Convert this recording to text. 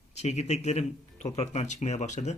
Çekirdeklerim topraktan çıkmaya başladı.